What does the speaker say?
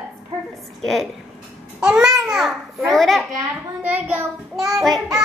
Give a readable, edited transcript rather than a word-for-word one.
That's perfect. That's good. Roll it up. There you go. Wait.